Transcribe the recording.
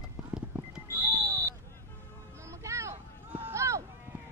Come on, Macau. Go!